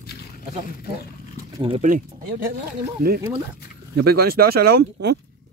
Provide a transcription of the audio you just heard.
Asa? Oh, apa ni? Ayaw diha na nimo. Hindi. Nimo na. Napay ko ang isda sa lawom. Oh.